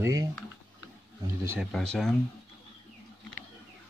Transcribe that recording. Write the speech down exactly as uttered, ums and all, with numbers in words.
Yang sudah saya pasang.